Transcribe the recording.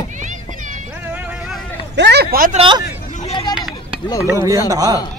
ஏய் பாத்துடா. உள்ள உள்ள ஏன்டா?